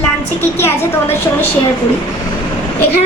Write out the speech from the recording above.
লাঞ্চে কী কী আছে তোমাদের সঙ্গে শেয়ার করি। এখানে।